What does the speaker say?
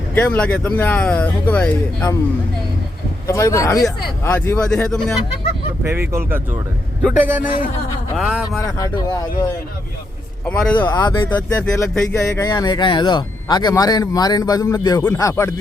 કેમ લાગે તમને આ, શું કહેવાય, આમ તમારી પર આવી આ જીવા દે તમને આમ? ફેવિકોલ કા જોડે. તૂટેગા નહીં. હા, મારા ખાટું, વાહ. જો એમ. અમારે જો આ બે તો અત્યારથી અલગ થઈ ગયા, એક અહીંયા ને એક અહીંયા. જો આ કે મારે એની બાજુ નથી બેહવું, ના પાડી.